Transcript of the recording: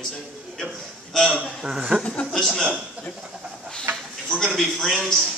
Yep. Listen up. If we're going to be friends,